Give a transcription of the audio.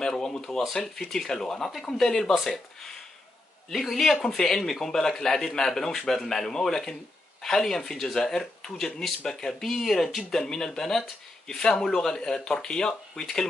ومتواصل في تلك اللغة. نعطيكم دليل بسيط ليكن في علمكم، بالك العديد ما بالهمش بهذه المعلومة، ولكن حاليا في الجزائر توجد نسبة كبيرة جدا من البنات يفهموا اللغة التركية ويتكلموا.